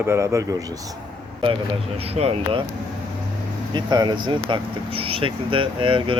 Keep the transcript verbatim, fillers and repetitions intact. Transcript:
Beraber göreceğiz. Arkadaşlar, şu anda bir tanesini taktık. Şu şekilde eğer göre